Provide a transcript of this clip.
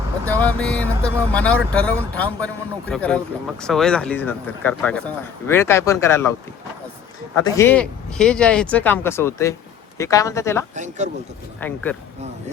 पण तेव्हा मी नंतर मग मनावर ठरवून ठामपणे मग नोकरी करायला लागलो. मग सवय झालीच नंतर करता करता. वेळ काय पण करायला लावते. असं. आता हे हे जे आहे, ह्याचं काम कसं होतंय? हे काय म्हणतात त्याला? अँकर बोलतात त्याला. अँकर. हा.